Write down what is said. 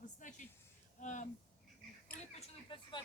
Значить, коли почали працювати.